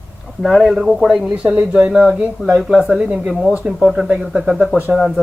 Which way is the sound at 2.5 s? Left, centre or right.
Centre.